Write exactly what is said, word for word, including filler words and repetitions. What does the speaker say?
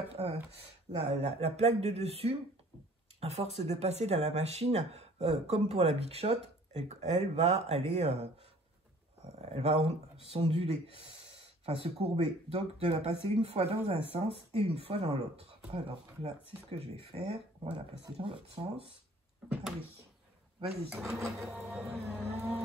Euh, la, la, la plaque de dessus, à force de passer dans la machine, euh, comme pour la Big Shot, elle, elle va aller, euh, elle va s'onduler, enfin se courber. Donc de la passer une fois dans un sens et une fois dans l'autre. Alors là, c'est ce que je vais faire. On va la passer dans l'autre sens. Allez, vas-y.